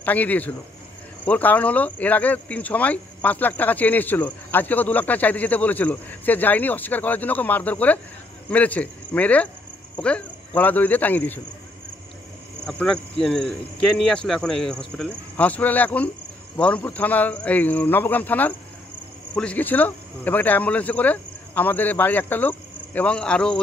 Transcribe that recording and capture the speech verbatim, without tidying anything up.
টাঙিয়ে দিয়েছিল। ওর কারণ হলো এর আগে তিন সময় পাঁচ লাখ টাকা চেয়ে নিয়ে এসেছিলো, আজকে ওকে দু লাখ টাকা চাইতে যেতে বলেছিল, সে যায়নি, অস্বীকার করার জন্য ওকে মারধর করে মেরেছে, মেরে ওকে গলা দড়ি দিয়ে টাঙিয়ে দিয়েছিল। আপনারা কে- কে নিয়ে আসলো এখন এই হসপিটালে? হসপিটালে এখন বহরমপুর থানার এই নবগ্রাম থানার পুলিশ গিয়েছিল এবং একটা অ্যাম্বুলেন্সে করে আমাদের বাড়ির একটা লোক এবং আরও।